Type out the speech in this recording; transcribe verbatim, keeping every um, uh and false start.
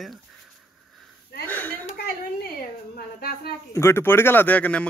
నిమ్మకాయలు ఉన్నాయి మన దసరాకి. గొట్టి పొడిగల అదే నిమ్మ.